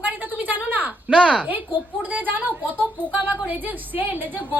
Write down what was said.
উপকারিতা তুমি জানো না? না। এই কর্পূর দিয়ে জানো কত পোকামাকড়, এই যে সেন্ট, এই যে।